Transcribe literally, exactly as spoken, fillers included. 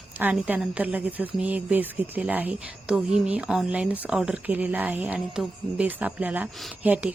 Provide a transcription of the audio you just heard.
आणि त्यानंतर लगेचच मी एक बेस घेतलेला आहे, तोही मी ऑनलाईनच ऑर्डर केलेला आहे आणि तो बेस आपल्याला ह्या ठिकाणी.